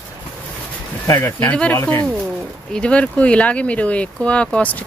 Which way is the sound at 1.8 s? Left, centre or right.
Left.